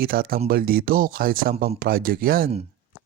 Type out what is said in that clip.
Itatambal dito kahit saan pang project yan.